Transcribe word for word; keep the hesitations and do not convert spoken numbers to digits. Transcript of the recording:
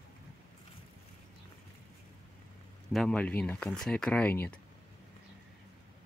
Да, Мальвина, конца и края нет.